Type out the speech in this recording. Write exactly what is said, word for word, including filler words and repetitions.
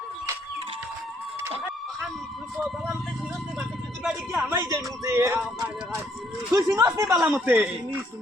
তুই চিনস নি বালা মতে?